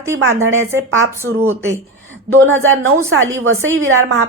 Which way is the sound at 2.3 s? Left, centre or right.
Right.